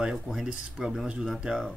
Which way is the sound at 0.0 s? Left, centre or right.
Centre.